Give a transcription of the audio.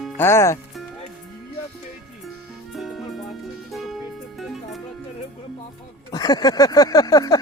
হ্যাঁ।